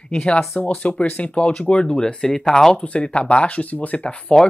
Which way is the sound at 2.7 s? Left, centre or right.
Left.